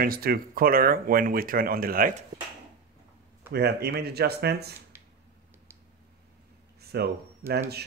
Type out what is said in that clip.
Turns to color when we turn on the light. We have image adjustments. So lens.